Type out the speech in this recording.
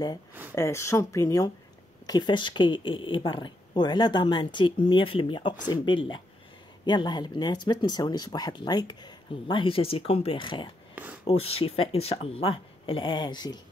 الشامبينيون كيفاش كيبري، وعلى ضمانتي 100% اقسم بالله. يلا البنات ما تنسونيش بواحد like، الله يجازيكم بخير والشفاء ان شاء الله العاجل.